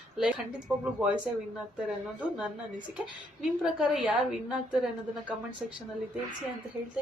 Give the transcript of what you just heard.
Like ಖಂಡಿತವಾಗ್ಲೂ ಬಾಯ್ಸೇ win ಆಗ್ತಾರೆ ಅನ್ನೋದು ನನ್ನ ಅನಿಸಿಕೆ. ನಿಮ್ಮ ಪ್ರಕಾರ ಯಾರು ವಿನ್ ಆಗ್ತಾರೆ ಅನ್ನೋದನ್ನ ಕಮೆಂಟ್ ಸೆಕ್ಷನಲ್ಲಿ ತಿಳಿಸಿ ಅಂತ ಹೇಳ್ತಾ.